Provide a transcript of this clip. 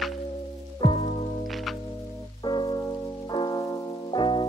(no speech)